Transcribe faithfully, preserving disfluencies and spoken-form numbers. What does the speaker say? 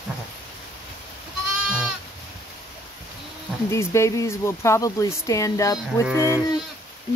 These babies will probably stand up within